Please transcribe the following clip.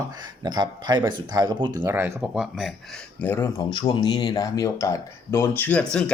นะครับไพ่ใบสุดท้ายก็พูดถึงอะไรเขาบอกว่าแม่ในเรื่องของช่วงนี้นี่นะมีโอกาสโดนเชือดซึ่ง